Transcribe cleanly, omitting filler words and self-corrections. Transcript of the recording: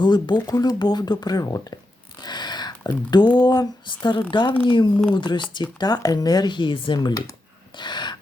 Глибоку любов до природи, до стародавньої мудрості та енергії землі.